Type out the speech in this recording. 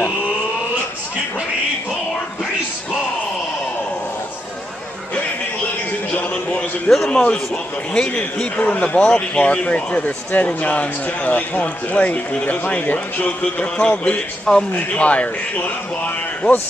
Let's get ready for baseball. Good evening, ladies and gentlemen, boys and They're the most hated people in the ballpark right there. They're standing on home plate and behind it. They're called the umpires. We'll